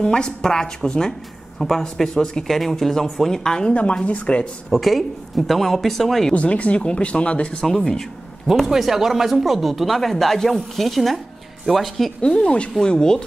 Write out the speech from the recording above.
Mais práticos, né? São para as pessoas que querem utilizar um fone ainda mais discretos, ok? Então é uma opção aí. Os links de compra estão na descrição do vídeo. Vamos conhecer agora mais um produto. Na verdade é um kit, né? Eu acho que um não exclui o outro.